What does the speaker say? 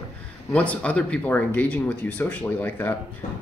Once other people are engaging with you socially like that,